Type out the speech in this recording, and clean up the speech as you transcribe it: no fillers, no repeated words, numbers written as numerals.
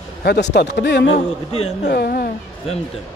هذا ستاد قديم. هو قديم. فهمت.